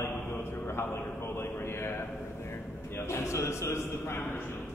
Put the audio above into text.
Leg would go through, or hot leg or cold leg right there. Yeah, right there. Yep. And so this is the primary shield.